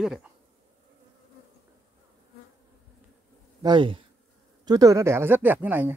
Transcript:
Đây, chuối tơ nó đẻ là rất đẹp như này nhé.